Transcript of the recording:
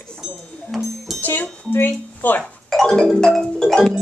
2, 3, 4.